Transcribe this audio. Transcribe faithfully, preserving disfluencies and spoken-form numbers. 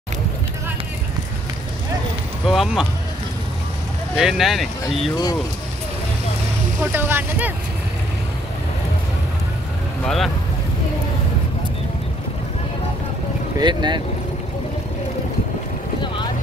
කො අම්මා? පේන්නේ නෑනේ. අයියෝ. ෆොටෝ ගන්නද? බලන්න. පේන්නේ නෑනේ.